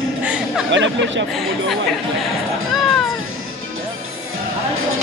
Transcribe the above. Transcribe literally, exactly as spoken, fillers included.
Bana vile ushafunguliwa uwanja.